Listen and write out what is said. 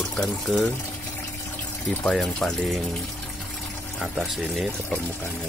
Ke pipa yang paling atas ini, ke permukaan yang